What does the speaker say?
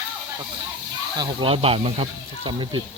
สัก500-600 บาทมั้งครับถ้าจำไม่ผิด